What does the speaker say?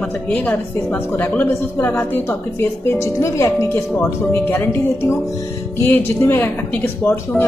मतलब ये अगर आप इस फेस मास्क को रेगुलर बेसिस पर लगाते हैं तो आपके फेस पे जितने भी एक्ने के स्पॉट्स होंगे, गारंटी देती हूँ कि जितने भी एक्ने के स्पॉट्स होंगे।